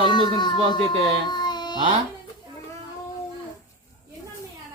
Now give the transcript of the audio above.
కళ్ళు మూసుకుని తీసుకోవాల్సి అయితే.